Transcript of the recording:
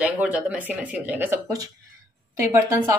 जाएंगे और ज़्यादा मैसी मैसी हो जाएगा सब कुछ। तो ये बर्तन साफ।